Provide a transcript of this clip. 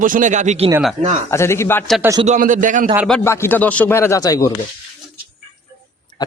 শুনে গাভী কিনে না। না। আচ্ছা দেখি বাচ্চাটা শুধু আমাদের দেখান ধারবাট, বাকিটা দর্শক ভাইরা যাচাই করবে।